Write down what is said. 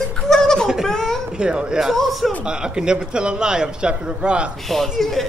Incredible, man. Yeah. It's awesome. I can never tell a lie. I'm Shapiro Brass because